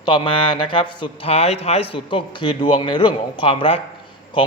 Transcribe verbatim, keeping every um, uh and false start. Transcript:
ต่อมานะครับสุดท้ายท้ายสุดก็คือดวงในเรื่องของความรักของ